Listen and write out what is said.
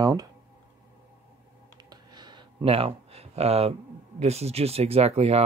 Now, this is just exactly how